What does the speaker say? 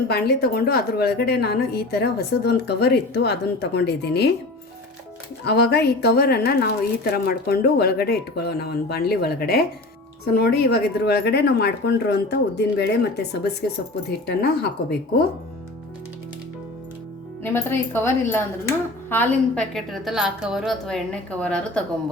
ಬಾಣಲಿ ತೊಗೊಂಡು ಅದ್ರ ಒಳಗಡೆ ನಾನು ಈ ಥರ ಹೊಸದೊಂದು ಕವರ್ ಇತ್ತು, ಅದನ್ನು ತೊಗೊಂಡಿದ್ದೀನಿ. ಆವಾಗ ಈ ಕವರನ್ನು ನಾವು ಈ ಥರ ಮಾಡಿಕೊಂಡು ಒಳಗಡೆ ಇಟ್ಕೊಳ್ಳೋಣ ಒಂದು ಬಾಣಲಿ ಒಳಗಡೆ. ಸೊ ನೋಡಿ, ಇವಾಗ ಇದ್ರ ಒಳಗಡೆ ನಾವು ಮಾಡ್ಕೊಂಡಿರುವಂಥ ಉದ್ದಿನಬೇಳೆ ಮತ್ತು ಸಬ್ಬಸಿಗೆ ಸೊಪ್ಪದ ಹಿಟ್ಟನ್ನು ಹಾಕೋಬೇಕು. ನಿಮ್ಮ ಹತ್ರ ಈ ಕವರ್ ಇಲ್ಲ ಅಂದ್ರೂ ಹಾಲಿನ ಪ್ಯಾಕೆಟ್ ಇರುತ್ತಲ್ಲ, ಆ ಕವರು ಅಥವಾ ಎಣ್ಣೆ ಕವರಾದ್ರು ತಗೊಬೋದು.